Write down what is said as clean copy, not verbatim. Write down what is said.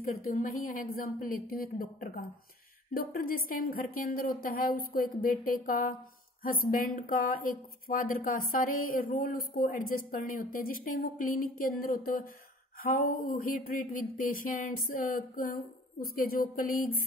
करते हो। मैं ही यहाँ एग्जांपल लेती हूँ एक डॉक्टर का। डॉक्टर जिस टाइम घर के अंदर होता है उसको एक बेटे का, हस्बैंड का, एक फादर का सारे रोल उसको एडजस्ट करने होते हैं। जिस टाइम वो क्लिनिक के अंदर होता है, how he treat with patients, उसके जो कलीग्स।